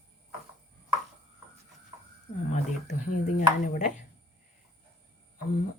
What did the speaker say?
മതി കേട്ടോ. ഇത് ഞാനിവിടെ ഒന്ന്.